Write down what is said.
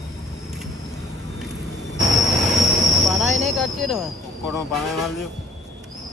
50යි නේ කට්ටියටම. ඔක්කොටම 50යි මල්ලියෝ.